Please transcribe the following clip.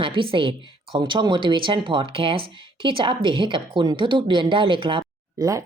หาพิเศษของช่อง Motivation Podcast ที่จะอัปเดตให้กับคุณทุกๆเดือนได้เลยครับ และ